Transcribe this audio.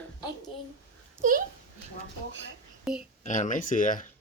อ่านไหมเสือ